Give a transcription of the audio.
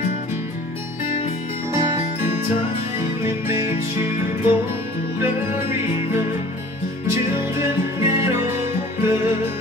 In time it makes you bolder, even children get older.